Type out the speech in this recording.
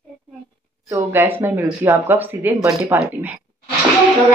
तो गैस मैं मिलती हूँ आपको अब सीधे बर्थडे पार्टी में।